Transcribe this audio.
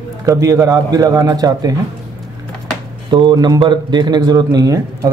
कभी अगर आप भी लगाना चाहते हैं तो नंबर देखने की ज़रूरत नहीं है।